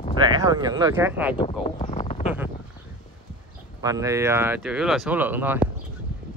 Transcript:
Rẻ hơn những nơi khác 20 củ. Mình thì chủ yếu là số lượng thôi.